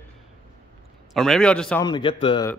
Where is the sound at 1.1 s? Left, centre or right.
Centre.